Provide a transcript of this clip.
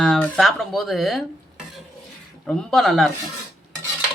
சாப்பிடும்போது ரொம்ப நல்லாயிருக்கும்.